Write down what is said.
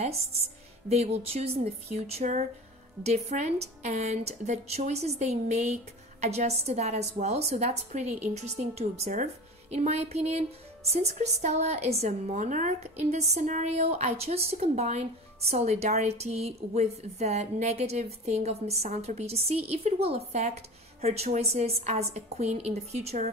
Guests they will choose in the future different, and the choices they make adjust to that as well. So that's pretty interesting to observe, in my opinion. Since Crystella is a monarch in this scenario, I chose to combine solidarity with the negative thing of misanthropy to see if it will affect her choices as a queen in the future.